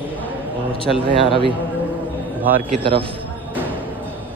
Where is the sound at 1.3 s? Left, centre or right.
Centre.